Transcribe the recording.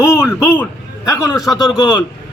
ভুল ভুল, এখনও সতর্ক হন।